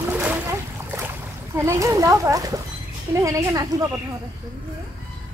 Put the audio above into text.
সেনেকৈ ওলাব পাৰা, কিন্তু সেনেকৈ নাহিব প্ৰথমতে।